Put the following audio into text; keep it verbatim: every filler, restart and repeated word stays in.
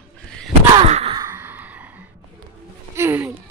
Ah!